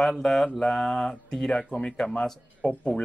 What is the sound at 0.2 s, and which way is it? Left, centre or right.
A man's voice, centre.